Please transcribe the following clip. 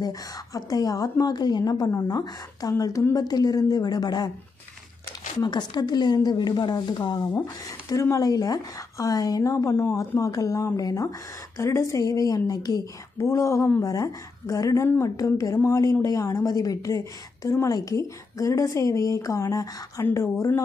அத்தகைய ஆத்மாக்கள் என்ன பண்ணுன்னா தங்கள் துன்பத்திலிருந்து விடுபட, நம்ம கஷ்டத்திலிருந்து விடுபடுறதுக்காகவும் திருமலையில் என்ன பண்ணும் ஆத்மாக்கள்லாம் அப்படின்னா கருட சேவை அன்னைக்கு பூலோகம் வர கருடன் மற்றும் பெருமாளினுடைய அனுமதி பெற்று திருமலைக்கு கருட சேவையை காண அன்று ஒரு